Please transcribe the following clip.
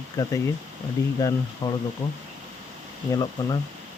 ᱠᱟᱛᱮ ᱜᱮ ᱟᱹᱰᱤ ᱜᱟᱱ ᱦᱚᱲ ᱫᱚᱠᱚ ᱧᱮᱞᱚᱜ ᱠᱟᱱᱟ᱾